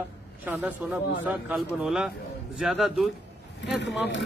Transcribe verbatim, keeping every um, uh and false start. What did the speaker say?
شاندار سونا بھوسا، کھل بنولا، زیادہ ددھ، ایہہ تمام۔